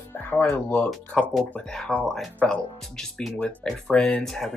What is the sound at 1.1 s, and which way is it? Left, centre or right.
Speech, centre.